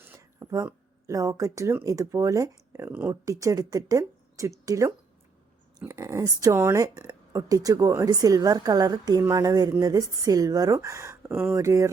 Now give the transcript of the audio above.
അപ്പം ലോക്കറ്റിലും ഇതുപോലെ ഒട്ടിച്ചെടുത്തിട്ട് ചുറ്റിലും സ്റ്റോണ് ഒട്ടിച്ച് ഒരു സിൽവർ കളർ തീമാണ് വരുന്നത്. സിൽവറും ഒരു